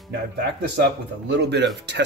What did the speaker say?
Now I back this up with a little bit of